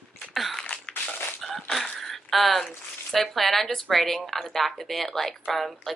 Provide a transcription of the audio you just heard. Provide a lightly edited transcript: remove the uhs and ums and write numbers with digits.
So I plan on just writing on the back of it, like from like